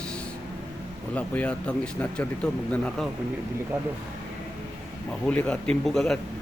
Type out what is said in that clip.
Wala pa yatang snatcher dito, magnanakaw, kundi delikado. Mahuli ka, timbog agad.